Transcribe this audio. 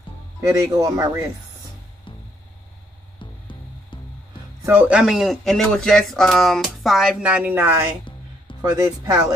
There they go on my wrist. So, I mean, and it was just $5.99 for this palette.